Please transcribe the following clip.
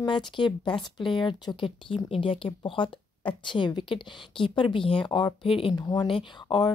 Match के best player जो कि टीम इंडिया के बहुत अच्छे विकेट कीपर भी हैं और फिर इन्होंने और।